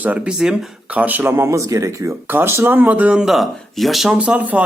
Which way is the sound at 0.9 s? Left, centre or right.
Right.